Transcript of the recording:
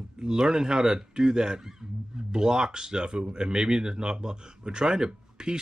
Learning how to do that block stuff, and maybe it's not block, but trying to piece